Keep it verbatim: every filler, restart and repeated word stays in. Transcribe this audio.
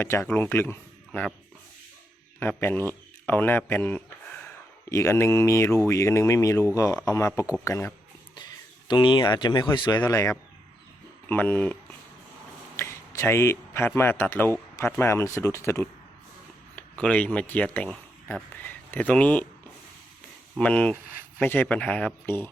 มาจากโรงกลึงนะครับ หน้าแผ่นนี้เอาหน้าแผ่น อีกอันนึงมีรูอีกอันนึงไม่มีรูก็เอามาประกบกันครับ ตรงนี้อาจจะไม่ค่อยสวยเท่าไหร่ครับ มัน ใช้พาดมาตัดแล้วพาดมามันสะดุดสะดุด ก็เลยมาเจียแต่งครับ แต่ตรงนี้ มันไม่ใช่ปัญหาครับนี่